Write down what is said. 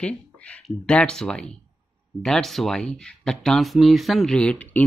Okay, that's why the transmission rate in